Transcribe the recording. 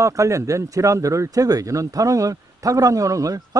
관련된 질환들을 제거해주는 탁월한 효능을.